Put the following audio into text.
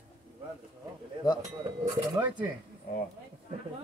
Boa noite. Ó.